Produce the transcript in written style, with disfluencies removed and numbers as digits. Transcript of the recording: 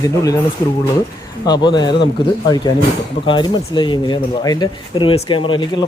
ഇതിന്റെ ഉള്ളിലാണ് സ്ക്രൂ ഉള്ളത്. അപ്പോൾ നേരെ നമുക്കിത് അഴിക്കാനും കിട്ടും. അപ്പോൾ കാര്യം മനസ്സിലായി എങ്ങനെയാണെന്നുള്ളത്. അതിന്റെ റിവേഴ്സ് ക്യാമറയിലേക്കുള്ള.